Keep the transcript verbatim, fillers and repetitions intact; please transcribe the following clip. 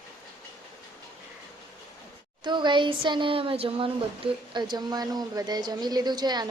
તો ગાઈસ છે ને, અમે જમવાનું બધું જમવાનું બધાએ જમી લીધું છે અને.